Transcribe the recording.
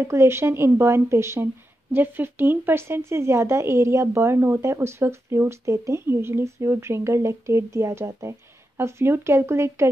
Calculation in burn patient, जब 15% से ज़्यादा एरिया बर्न होता है उस वक्त फ्लूइड्स देते हैं, usually fluid ringer lactate दिया जाता है। अब फ्लूइड कैलकुलेट।